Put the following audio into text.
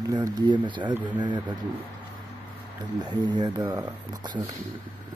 هاد الايامات عاد هنايا في هاد الحي هذا نقصات.